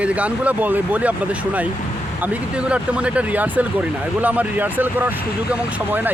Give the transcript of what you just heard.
এই যে গানগুলো বলি আপনাদের শোনাই, আমি কিন্তু এগুলো আর তেমন একটা রিহার্সেল করি না, এগুলো আমার রিহার্সেল করার সুযোগ এবং সময় নাই।